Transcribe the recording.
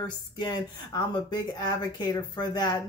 Skin. I'm a big advocate for that.